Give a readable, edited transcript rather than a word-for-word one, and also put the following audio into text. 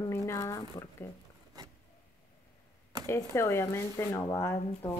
Ni nada, porque este obviamente no va en todo.